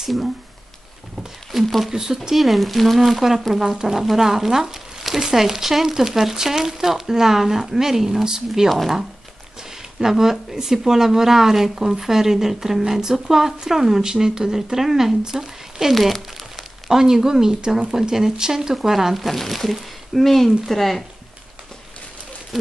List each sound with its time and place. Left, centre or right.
1.5 s a sound: centre
1.9 s speech: centre
2.3 s speech: centre
8.6 s speech: centre
9.9 s speech: centre
15.9 s speech: centre
16.9 s speech: centre